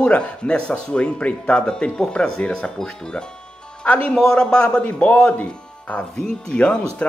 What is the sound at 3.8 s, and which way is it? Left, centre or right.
Speech, left.